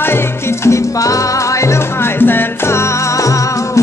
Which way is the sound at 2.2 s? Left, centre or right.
Left.